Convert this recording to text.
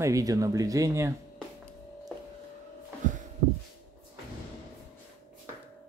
Видеонаблюдение.